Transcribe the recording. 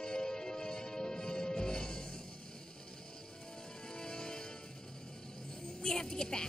We have to get back.